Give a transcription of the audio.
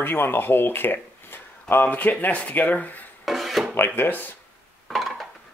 Review on the whole kit. The kit nests together like this.